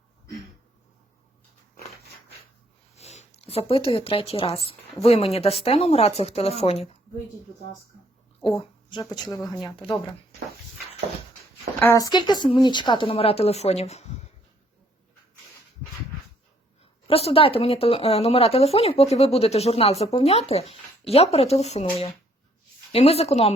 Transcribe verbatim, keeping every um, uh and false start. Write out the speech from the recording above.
Запитую третій раз. Ви мені дасте номера цих телефонів? Вийдіть, будь ласка. О, вже почали виганяти. Добре. А скільки с- мені чекати номера телефонів? Просто дайте мені теле- е, номера телефонів, поки ви будете журнал заповняти, я перетелефоную. І ми зекономимо.